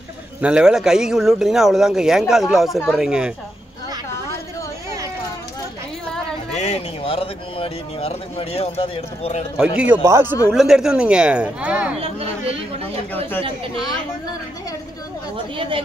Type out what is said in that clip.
நல்ல வேளை கைக்கு உள்ள விட்டுருந்தீங்கன்னா அவ்வளோதாங்க. ஏன்க்கா அதுக்குள்ள அவசரப்படுறீங்க? நீ வர்றதுக்கு முன்னாடியே வந்து அதை எடுத்து போடுறேன். ஐயோ, பாக்ஸ் போய் உள்ளேருந்து எடுத்து வந்தீங்க.